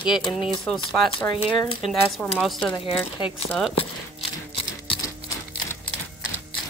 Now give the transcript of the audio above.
Get in these little spots right here, and that's where most of the hair cakes up.